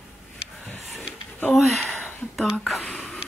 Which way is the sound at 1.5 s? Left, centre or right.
Centre.